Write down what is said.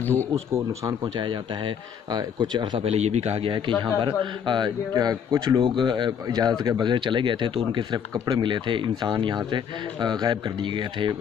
तो उसको नुकसान पहुंचाया जाता है। कुछ अर्सा पहले ये भी कहा गया है कि यहाँ पर कुछ लोग इजाज़त के बगैर चले गए थे तो उनके सिर्फ कपड़े मिले थे, इंसान यहाँ से गायब कर दिए गए थे।